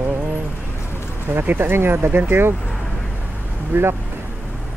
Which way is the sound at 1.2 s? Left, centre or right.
Right.